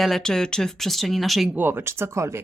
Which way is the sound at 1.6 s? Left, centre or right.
Right.